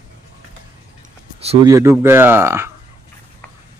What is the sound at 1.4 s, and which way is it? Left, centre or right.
Speech, right.